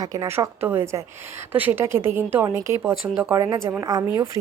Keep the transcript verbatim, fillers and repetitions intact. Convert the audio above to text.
থাকে না, শক্ত হয়ে যায়। তো সেটা খেতে কিন্তু অনেকেই পছন্দ করে না, যেমন আমিও।